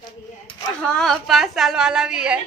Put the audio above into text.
हाँ, 5 साल वाला भी है।